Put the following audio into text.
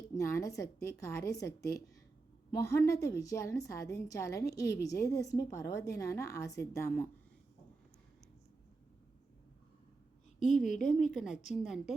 జ్ఞానశక్తి, కార్యశక్తి, మహోన్నత విజయాలను సాధించాలని ఈ విజయదశమి పర్వదినాన ఆశిద్దాము. ఈ వీడియో మీకు నచ్చిందంటే.